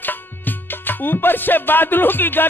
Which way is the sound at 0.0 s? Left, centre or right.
Left.